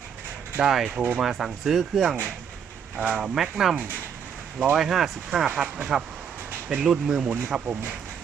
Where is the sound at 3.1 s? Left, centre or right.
Centre.